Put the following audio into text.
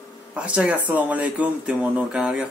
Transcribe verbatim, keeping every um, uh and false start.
Barchaga assalomu alaykum, Temur Nur kanaliga.